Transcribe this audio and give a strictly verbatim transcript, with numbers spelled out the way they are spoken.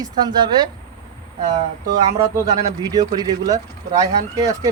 স্থান যাবে। আহ, তো আমরা তো জানি না, ভিডিও করি রেগুলার। তো রায়হানকে আজকে।